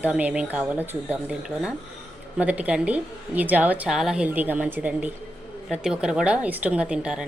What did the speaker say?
ఏమేం కావాలో చూద్దాం దీంట్లోన. మొదటికండి, ఈ జావ చాలా హెల్తీగా మంచిదండి. ప్రతి ఒక్కరు కూడా ఇష్టంగా తింటారండి.